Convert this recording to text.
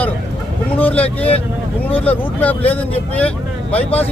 పుంగనూరులో route map లేదని చెప్పి bypass.